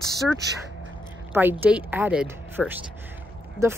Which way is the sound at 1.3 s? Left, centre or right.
Centre.